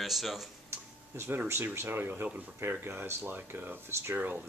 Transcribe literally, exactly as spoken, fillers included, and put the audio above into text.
Yourself. As veteran receivers, how are you helping prepare guys like uh, Fitzgerald?